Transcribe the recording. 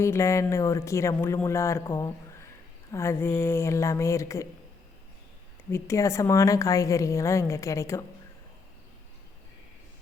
இல்லைன்னு ஒரு கீரை முள் முள்ளாக இருக்கும், அது எல்லாமே இருக்குது. வித்தியாசமான காய்கறிகளும் இங்கே கிடைக்கும்.